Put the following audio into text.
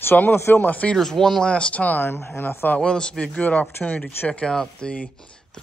So I'm going to fill my feeders one last time, and I thought, well, this would be a good opportunity to check out the